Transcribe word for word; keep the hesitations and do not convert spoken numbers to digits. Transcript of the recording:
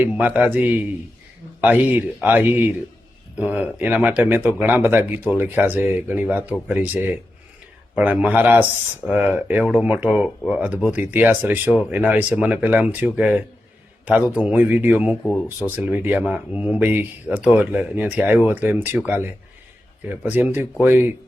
માતાજી, આહિર આહિર, અ, એના માટે મેં તો ઘણા બધા ગીતો લખ્યા છે, ઘણી વાતો કરી છે, પણ મહારાસ અ, એવડો મોટો અદ્ભુત ઇતિહાસ રહ્યો, એના વિશે મને પહેલાં એમ થયું કે થતું તો હું વિડીયો મૂકું સોશિયલ મીડિયામાં. હું મુંબઈ હતો એટલે અહીંયાથી આવ્યો, એટલે એમ થયું કાલે કે પછી એમ થયું કોઈ.